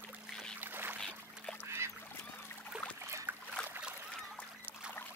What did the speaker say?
(no speech)